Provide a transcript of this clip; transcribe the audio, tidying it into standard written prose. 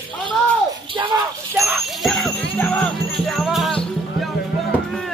ஆமா. தேவா தேவா தேவா தேவா.